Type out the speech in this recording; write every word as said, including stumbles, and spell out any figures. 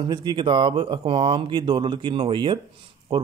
Smith की किताब अकवाम की दौलत की नौइयत। और।